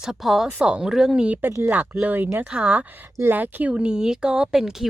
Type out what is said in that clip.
ฉพาะ 2 เรื่องนี้เป็นหลักเลยนะคะ และคิวนี้ก็เป็นคิว